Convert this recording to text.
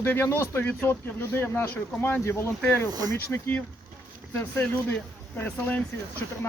90% людей в нашій команді, волонтерів, помічників, це все люди, переселенці з 14.